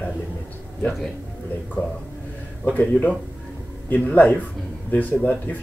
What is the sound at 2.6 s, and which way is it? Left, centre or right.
Speech, left.